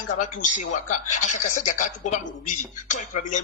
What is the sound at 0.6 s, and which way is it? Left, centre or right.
Speech, left.